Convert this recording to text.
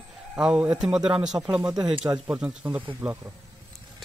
ଆଉ ଏଥିମଧ୍ୟରେ ଆମେ ସଫଳ ମଧ୍ୟ ହେଇଛୁ ଆଜି ପର୍ଯ୍ୟନ୍ତ ଚନ୍ଦ୍ରପୁର ବ୍ଲକର।